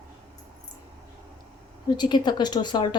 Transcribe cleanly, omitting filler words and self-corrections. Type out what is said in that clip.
ರುಚಿಗೆ ತಕ್ಕಷ್ಟು ಸಾಲ್ಟ್.